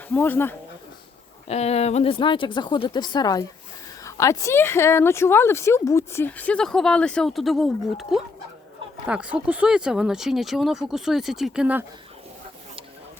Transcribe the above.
Можна, вони знають, як заходити в сарай. А ці ночували всі в будці, всі заховалися отуди в будку. Так, сфокусується воно чи ні? Чи воно фокусується тільки на.